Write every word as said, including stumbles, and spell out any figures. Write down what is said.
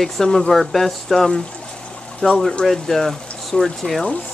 Take some of our best um, velvet red uh, swordtails.